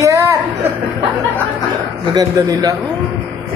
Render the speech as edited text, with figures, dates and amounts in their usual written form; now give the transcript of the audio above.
Maganda nila. Oh.